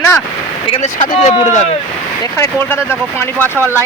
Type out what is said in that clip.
না, এখান থেকে সাথে সাথে বুড়ে যাবে। এখানে কলকাতায় দেখো পানি পাস হওয়ার লাইন।